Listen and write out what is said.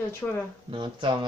Człowiek. No co?